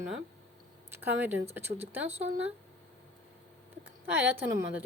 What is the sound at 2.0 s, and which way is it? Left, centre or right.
Speech, right.